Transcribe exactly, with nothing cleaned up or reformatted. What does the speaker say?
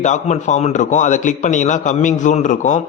Document ஃபார்ம்னு இருக்கும். அதை click பண்ணீங்கன்னா கம்மிங் சூன் இருக்கும்.